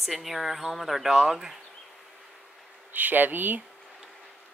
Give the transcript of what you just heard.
Sitting here at home with our dog, Chevy.